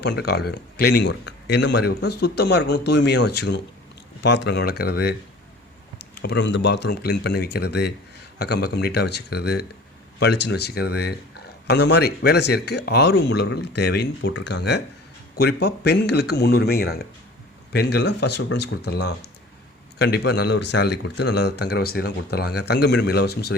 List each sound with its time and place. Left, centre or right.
0.0 s speech: left
6.1 s speech: left